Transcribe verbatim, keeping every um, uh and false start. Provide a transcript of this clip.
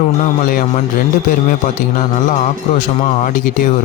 உண்ணாமலை அம்மன் ரெண்டு பேருமே பார்த்தீங்கன்னா நல்லா ஆக்ரோஷமாக ஆடிக்கிட்டே.